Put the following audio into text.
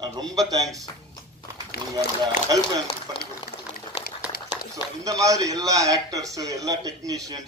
ரொம்ப thanks, நீங்கள் அந்த ஹெல்ப் எனக்கு பண்ணி கொடுத்துருக்கீங்க. ஸோ இந்த மாதிரி எல்லா ஆக்டர்ஸு, எல்லா டெக்னீஷியன்ஸ்.